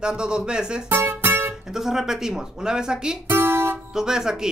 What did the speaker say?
Dando dos veces. Entonces repetimos, una vez aquí, dos veces aquí.